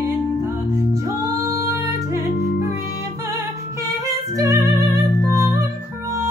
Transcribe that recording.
In the Jordan River, his death on